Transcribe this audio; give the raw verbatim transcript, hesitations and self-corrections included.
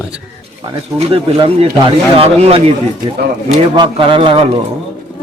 মানে শুনতে পেলাম যে গাড়িতে আগুন লাগিয়ে দিয়েছে, কে বা কারা লাগালো।